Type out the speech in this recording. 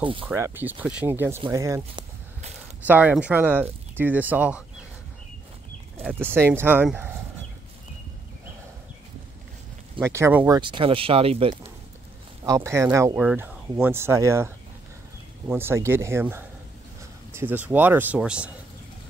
Oh crap, he's pushing against my hand. Sorry, I'm trying to do this all at the same time. My camera works kind of shoddy, but I'll pan outward once I get him to this water source.